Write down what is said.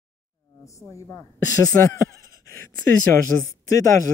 说一半。 13，最小十，最大十。